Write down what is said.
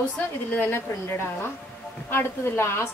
Blouse ഇതിൽ തന്നെ printed ആണ്. അടുത്തത് ലാസ്റ്റ്.